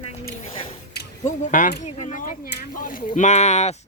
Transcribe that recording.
ฮะ มา